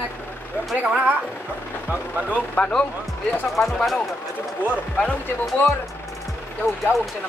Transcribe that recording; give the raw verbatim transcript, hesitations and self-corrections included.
Balik ke mana, A? Bandung. Bandung. Iya, sok Bandung, Bandung. Cibubur. Bandung Cibubur. Jauh-jauh cenah.